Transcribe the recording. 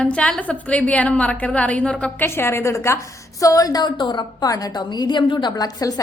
Channel subscribe ചെയ്യാനും മറക്കരുത്. അറിയുന്നവർക്കൊക്കെ share ചെയ്ത് കൊടുക്കുക. സോൾഡ് ഔട്ട് ഉറപ്പാണ് കേട്ടോ. Medium to XXL.